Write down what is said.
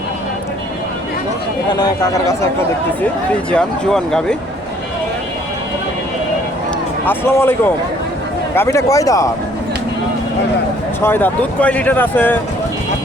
এখানে কাকার কাছে একটা দেখতেছি ফ্রিজিয়ান জুয়ান গাভি। আসসালামু আলাইকুম, গাভিটা কয় দাঁত? 6 দাঁত। দুধ কয় লিটার আছে?